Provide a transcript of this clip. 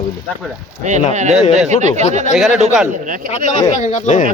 না, দেন, দেন। ছোট, ছোট। এখানে ঢোকান। দেন।